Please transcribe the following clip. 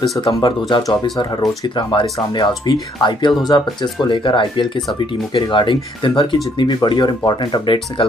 सितंबर 2024 और हर रोज की तरह हमारे सामने आज भी आईपीएल 2025 को लेकर आईपीएल की सभी टीमों के रिगार्डिंग दिन भर की जितनी भी बड़ी और इंपॉर्टेंट अपडेट्स निकल।